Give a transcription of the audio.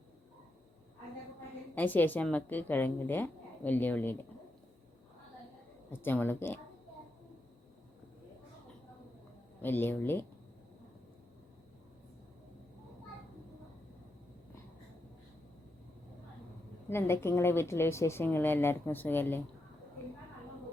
അതിന് ശേഷം നമുക്ക് കിഴങ്ങിടുക, വലിയ ഉള്ളി ഇടുക, പച്ചമുളക്, വലിയ ഉള്ളി. പിന്നെ എന്തൊക്കെ നിങ്ങളെ വീട്ടിലെ വിശേഷങ്ങൾ? എല്ലാവർക്കും സുഖമല്ലേ?